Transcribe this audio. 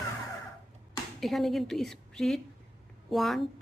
এখানে কিন্তু স্পিড 1।